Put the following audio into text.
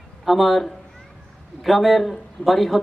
আমার গ্রামের বাড়ি।